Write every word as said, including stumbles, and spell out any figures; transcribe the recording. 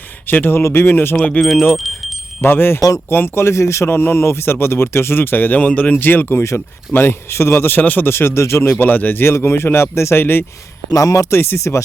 সেটা হলো বিভিন্ন সময় বিভিন্ন ভাবে কম কোয়ালিফিকেশন অন্য অন্য অফিসার পদে ভর্তি হওয়ার সুযোগ থাকে। যেমন ধরেন জিএল কমিশন, মানে শুধুমাত্র সেনা সদস্যদের জন্যই বলা যায়। জিএল কমিশনে আপনি চাইলেই নামমাত্র এসএসসি পাস।